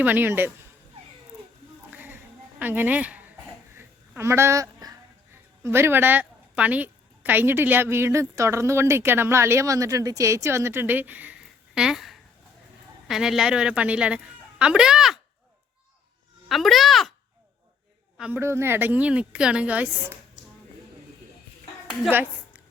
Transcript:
പണിയുണ്ട്. അങ്ങനെ നമ്മുടെ ഇവരിവിടെ പണി കഴിഞ്ഞിട്ടില്ല, വീണ്ടും തുടർന്നു കൊണ്ടിരിക്കുകയാണ്. നമ്മൾ അളിയൻ വന്നിട്ടുണ്ട്, ചേച്ചി വന്നിട്ടുണ്ട്. അങ്ങനെ എല്ലാവരും ഓരോ പണിയിലാണ്. അമ്പിടിയോ അമ്പിടിയോ അമ്പിടി ഒന്ന് ഇടങ്ങി നിൽക്കുകയാണ് ഗായ്സ്. ഗായ്സ്.